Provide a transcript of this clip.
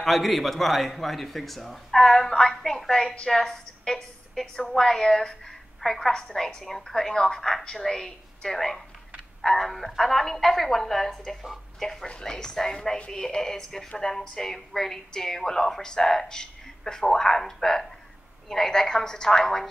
I agree, but why? Why do you think so? I think they just, it's a way of procrastinating and putting off actually doing. And I mean, everyone learns differently, so maybe it is good for them to really do a lot of research beforehand. But there comes a time when